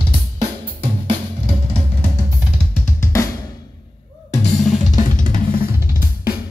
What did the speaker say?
(no speech)